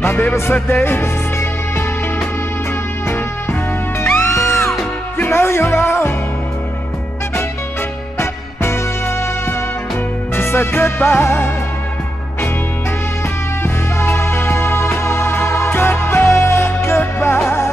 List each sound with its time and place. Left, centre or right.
0.0 s music: left
4.2 s music: left
10.3 s music: left
13.6 s music: left
16.3 s music: left